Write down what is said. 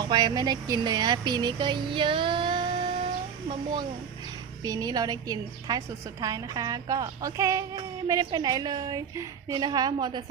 ไปไม่ได้กินเลยนะ ปีนี้ก็เยอะมะม่วง ปีนี้เราได้กินท้ายสุดสุดท้ายนะคะ ก็โอเค ไม่ได้ไปไหนเลย นี่นะคะ มอเตอร์ไซ